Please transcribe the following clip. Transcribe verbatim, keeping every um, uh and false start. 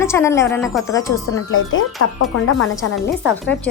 మన ఛానల్ ఎవరైనా కొత్తగా చూస్తున్నట్లయితే తప్పకుండా మన ఛానల్ని సబ్స్క్రైబ్.